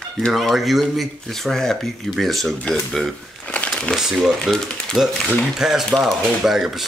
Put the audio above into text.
You gonna argue with me? It's for Happy. You're being so good, Boo. Let's see what Boo. Look, Boo, you passed by a whole bag of